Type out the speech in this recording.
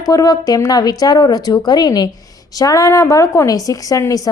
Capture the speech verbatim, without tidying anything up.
પૂર્વક તેમના વિચારો રજૂ કરીને શાળાના બાળકોને શિક્ષણની.